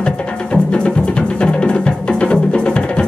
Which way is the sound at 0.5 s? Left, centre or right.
Left.